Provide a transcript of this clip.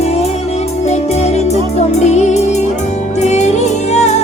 ஏன் என்னை தெரிந்து கொண்டீர்? தெரிய.